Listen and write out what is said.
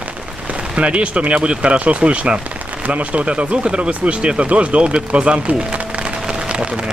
Надеюсь, что меня будет хорошо слышно. Потому что вот этот звук, который вы слышите, это дождь долбит по зонту. Вот у меня.